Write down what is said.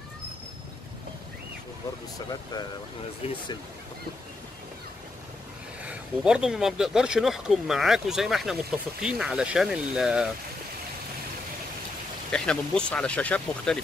شوف برضو الثبات وإحنا نازلين السلم. وبرضه ما بنقدرش نحكم معاكم زي ما إحنا متفقين، علشان إحنا بنبص على شاشات مختلفة.